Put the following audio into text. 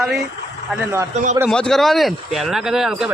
આવી અને નોરતામાં આપણે મોજ કરવાની ને. પહેલા કદાચ હલકે.